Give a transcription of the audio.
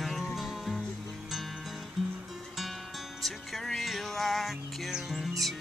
Took a real liking to.